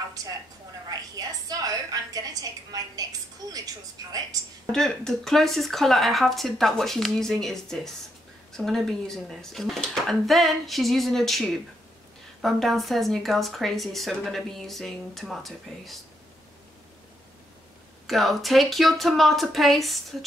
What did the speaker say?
Outer corner right here. So I'm gonna take my NYX Cool Neutrals palette. The closest colour I have to that what she's using is this. So I'm going to be using this. And then she's using a tube. But I'm downstairs and your girl's crazy, so we're going to be using tomato paste. Girl, take your tomato paste.